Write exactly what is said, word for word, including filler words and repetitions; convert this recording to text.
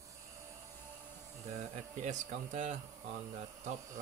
The F P S counter on the top